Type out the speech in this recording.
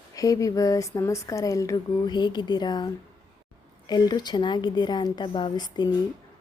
ಹೇ viewers, ನಮಸ್ಕಾರ ಎಲ್ರಿಗೂ. ಹೇಗಿದ್ದೀರಾ? ಎಲ್ಲರೂ ಚೆನ್ನಾಗಿದ್ದೀರಾ ಅಂತ ಭಾವಿಸ್ತೀನಿ.